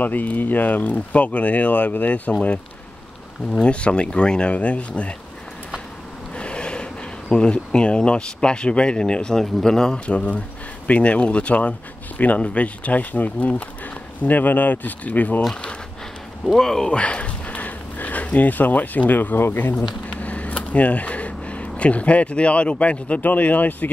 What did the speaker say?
Bloody bog on a hill over there somewhere. There's something green over there, isn't there? With a, you know, a nice splash of red in it or something from Banata or something. Been there all the time. It's been under vegetation. We've never noticed it before. Whoa! Yes, I'm waxing lyrical again. But, yeah, compared to the idle banter that Donny and I used to get.